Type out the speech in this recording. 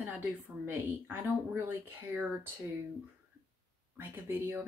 I do for me. I don't really care to make a video.